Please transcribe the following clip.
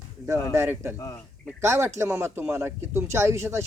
Direct आली. हा. मग काय वाटलं मामा तुम्हाला की तुमच्या आयुष्यात अशी